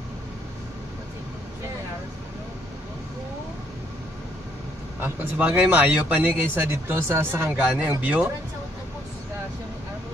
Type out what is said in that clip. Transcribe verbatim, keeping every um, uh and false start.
Ah, kung sabagay maayo pa ni kaysa dito sa Sarangani ang view.